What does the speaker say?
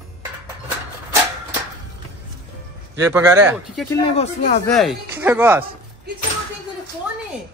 E aí, Pangaré? Pô, o que que é aquele negócio lá, velho? Que negócio? Por que que você não tem telefone?